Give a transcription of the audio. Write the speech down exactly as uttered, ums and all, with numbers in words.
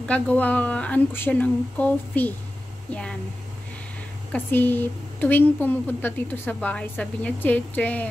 Gagawaan ko siya ng coffee. Yan. Kasi tuwing pumupunta dito sa bahay, sabi niya, "Cheche,